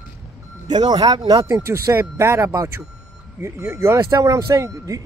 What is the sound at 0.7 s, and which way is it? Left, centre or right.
Speech, right.